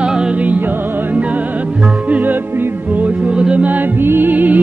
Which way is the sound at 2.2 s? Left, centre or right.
Right.